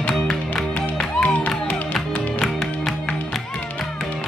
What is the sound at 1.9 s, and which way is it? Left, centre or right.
Music, centre.